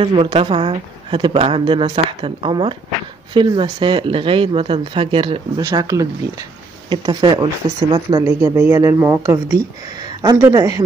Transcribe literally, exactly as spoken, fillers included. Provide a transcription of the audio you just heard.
مرتفعة هتبقى عندنا ساحة القمر في المساء لغاية ما تنفجر بشكل كبير. التفاؤل في سماتنا الإيجابية للمواقف دي. عندنا.